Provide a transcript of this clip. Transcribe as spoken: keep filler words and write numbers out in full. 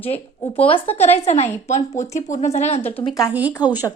म्हणजे उपवास तर करायचा नाही, पण पोथी पूर्ण झाल्यानंतर तुम्ही काहीही खाऊ शकता.